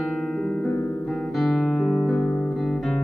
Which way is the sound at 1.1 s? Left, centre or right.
Centre.